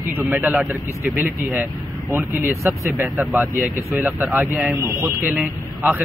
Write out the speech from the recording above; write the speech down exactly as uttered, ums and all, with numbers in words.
की जो middle order की स्टेबिलिटी है, उनके लिए सबसे बेहतर बात यह है कि सोहेल अख्तर आगे आएँ, वो खुद खेलें। आखिर।